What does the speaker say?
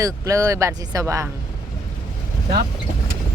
ตึกเลยบ้านสีสว่าง ครับ.